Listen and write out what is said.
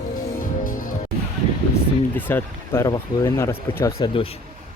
71 хвилина, розпочався дощ.